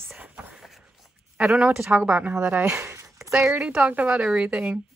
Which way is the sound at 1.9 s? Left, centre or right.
Right.